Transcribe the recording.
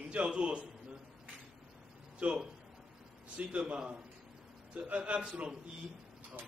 叫做什么呢？就 sigma 这 epsilon 一啊。